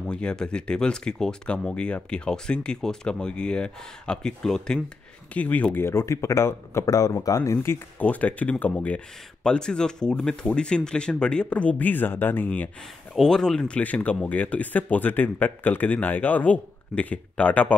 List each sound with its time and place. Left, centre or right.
0.1 s speech: centre
5.3 s speech: left
5.8 s speech: left
8.0 s speech: left
9.4 s speech: centre
11.8 s speech: left
13.1 s speech: centre
13.7 s speech: left